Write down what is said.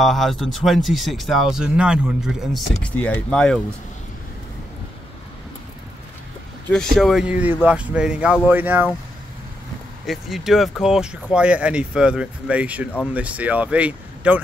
Has done 26,968 miles. Just showing you the last remaining alloy now. If you do of course require any further information on this CR-V, don't